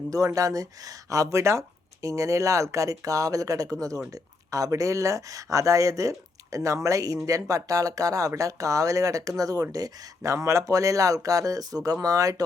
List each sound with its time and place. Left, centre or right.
0.1 s speech: right